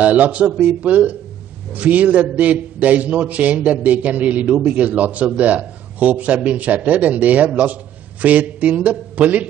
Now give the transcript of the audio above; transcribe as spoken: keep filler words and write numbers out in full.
Uh, lots of people feel that they, there is no change that they can really do because lots of their hopes have been shattered and they have lost faith in the political.